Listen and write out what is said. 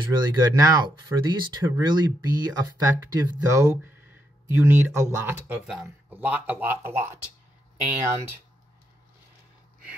Really good. Now, for these to really be effective, though, you need a lot of them. A lot, a lot, a lot. And